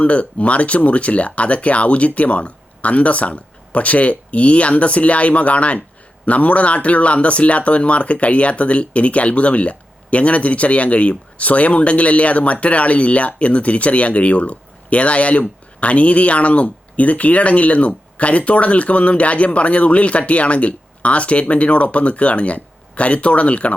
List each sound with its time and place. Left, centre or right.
0.0 s speech: left